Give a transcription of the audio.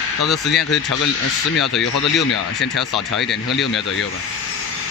到时候时间可以调个10秒左右或者6秒，先调少调一点，调个6秒左右吧。